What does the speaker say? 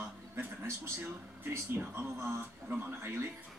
Petr Neskusil, Kristýna Valová, Roman Hajlich.